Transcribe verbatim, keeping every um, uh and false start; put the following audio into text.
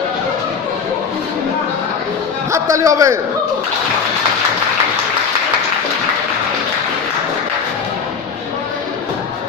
হাততালি হবে।